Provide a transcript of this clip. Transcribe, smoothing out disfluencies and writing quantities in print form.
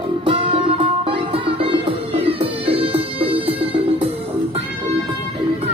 (no speech)